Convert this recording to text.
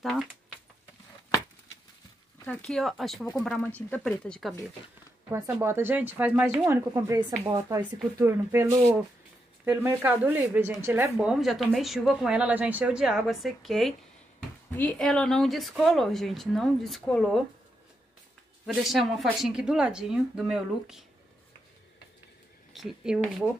Tá? Tá aqui, ó. Acho que eu vou comprar uma tinta preta de cabelo. Com essa bota, gente, faz mais de um ano que eu comprei essa bota, ó, esse coturno, pelo Mercado Livre, gente. Ele é bom, já tomei chuva com ela, ela já encheu de água, sequei. E ela não descolou, gente, não descolou. Vou deixar uma fotinha aqui do ladinho do meu look, que eu vou